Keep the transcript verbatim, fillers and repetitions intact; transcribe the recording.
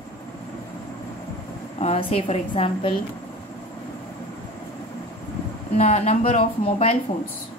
Uh, say for example, number of mobile phones.